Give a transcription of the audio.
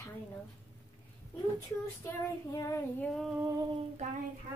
Kind of. You two stay right here. You guys have.